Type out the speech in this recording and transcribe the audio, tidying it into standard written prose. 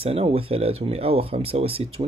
السنة هو 365.